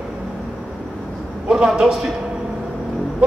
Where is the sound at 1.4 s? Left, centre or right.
Centre.